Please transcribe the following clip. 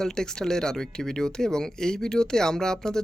টেক্সটাইলের আরও একটি ভিডিওতে। এবং এই ভিডিওতে আমরা আপনাদের